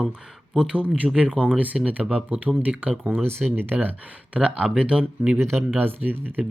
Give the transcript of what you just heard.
প্রথম যুগের কংগ্রেসের নেতা বা প্রথম দিককার কংগ্রেসের নেতারা তারা আবেদন নিবেদন রাজনীতিতে।